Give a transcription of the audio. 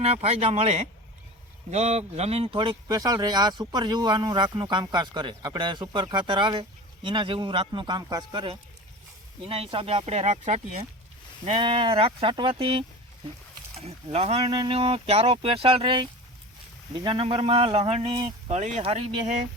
ફાયદા મળે. જો જમીન થોડીક સ્પેશલ રહે, આ સુપર જેવું આનું રાખનું કામકાજ કરે. આપણે સુપર ખાતર આવે એના જેવું રાખનું કામકાજ કરે. એના હિસાબે આપણે રાખ છાંટીએ ને રાખ છાંટવાથી લહણનો ક્યારો પેશાલ રહે. બીજા નંબરમાં લહણની કળી હારી બેહે.